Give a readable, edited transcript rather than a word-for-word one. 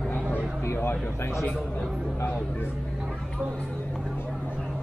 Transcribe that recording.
OSB 的话就三星8256。